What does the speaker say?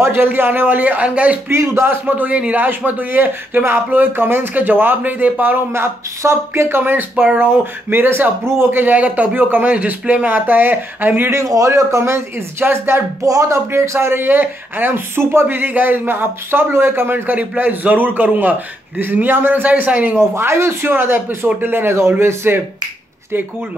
बहुत जल्दी आने वाली है। And guys please उदास मत होइए, निराश मत होइए कि मैं आप लोगों के कमेंट्स के जवाब नहीं दे पा रहा हूँ। मैं आप सबके कमेंट्स पढ़ रहा हूँ, मेरे से अप्रूव होके जाएगा तभी वो कमेंट्स डिस्प्ले में आता है। I am reading all your comments, it's just that बहुत अपडेट्स आ रही है and I am super busy guys. मैं आप सब लोगों के कमेंट्स का रिप्लाई जरूर करूंगा। This is me Aamir Ansari signing off. I will see you another episode. Till then, as always, say stay cool.